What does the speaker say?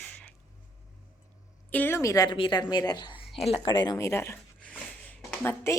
ಇಲ್ಲೂ mirror, mirror, mirror, ಎಲ್ಲ ಕಡೆನೂ ಮಿರರ್. ಮತ್ತು.